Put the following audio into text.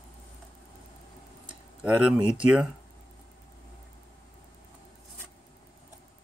Adam Ethier.